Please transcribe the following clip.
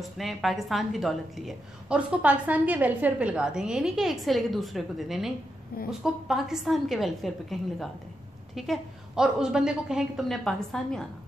उसने पाकिस्तान की दौलत ली है और उसको पाकिस्तान के वेलफेयर पे लगा दें। ये नहीं कि एक से लेके दूसरे को दे दें, नहीं, उसको पाकिस्तान के वेलफेयर पे कहीं लगा दें, ठीक है। और उस बंदे को कहें कि तुमने पाकिस्तान नहीं आना।